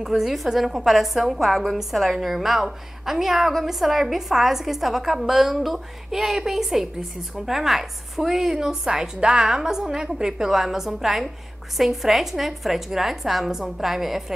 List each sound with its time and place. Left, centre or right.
0.0 s a woman's voice: centre